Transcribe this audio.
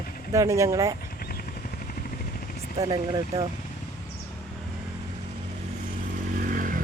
ഇതാണ് ഞങ്ങളെ സ്ഥലങ്ങൾ കേട്ടോ.